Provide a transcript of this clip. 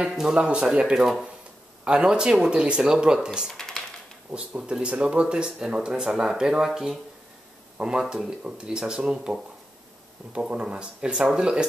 No las usaría, pero anoche utilicé los brotes. Utilicé los brotes en otra ensalada, pero aquí vamos a utilizar solo un poco. Un poco nomás. El sabor de los,